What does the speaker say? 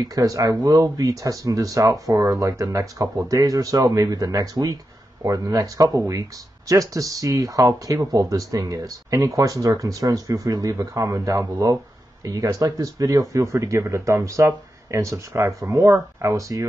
Because I will be testing this out for like the next couple of days or so, maybe the next week or the next couple of weeks, just to see how capable this thing is. Any questions or concerns, feel free to leave a comment down below. If you guys like this video, feel free to give it a thumbs up and subscribe for more. I will see you.